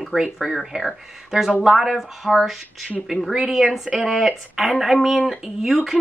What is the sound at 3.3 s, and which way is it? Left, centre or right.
A woman's voice, centre.